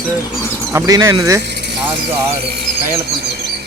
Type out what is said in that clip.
அப்படின்னா என்னது? 4 6 கையில் பண்ணுறது.